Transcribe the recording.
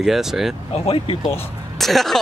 Guess, right? White people.